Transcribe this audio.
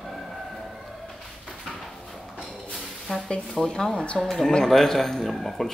ថាទិញក្រូចឲ្យអាសុងខ្ញុំ អត់ទេចាខ្ញុំអរគុណ។